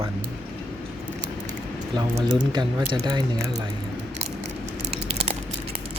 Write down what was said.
เรามาลุ้นกันว่าจะได้เนื้ออะไรครับ